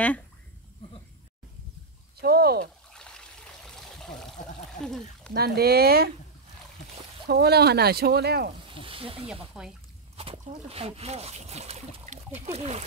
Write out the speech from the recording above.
โชว์ นั่นเด้ โชว์แล้วหั่นน่ะ โชว์แล้ว เหยียบบักหอย โชว์สเต็ปแล้ว